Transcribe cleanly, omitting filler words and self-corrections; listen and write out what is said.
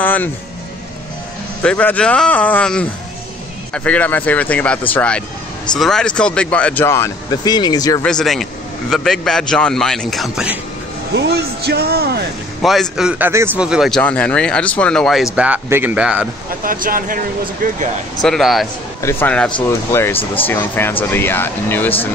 Big Bad John! I figured out my favorite thing about this ride. So the ride is called Big Bad John. The theming is you're visiting the Big Bad John Mining Company. Who is John? Why is, I think it's supposed to be like John Henry. I just want to know why he's big and bad. I thought John Henry was a good guy. So did I. I did find it absolutely hilarious that the ceiling fans are the newest and